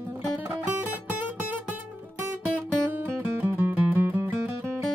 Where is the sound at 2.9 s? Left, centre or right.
Right.